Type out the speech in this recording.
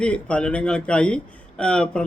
ഫലനങ്ങൾക്കായി.